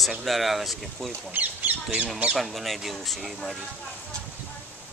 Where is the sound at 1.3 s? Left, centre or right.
Right.